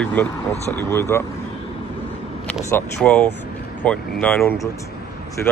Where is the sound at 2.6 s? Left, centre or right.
Centre.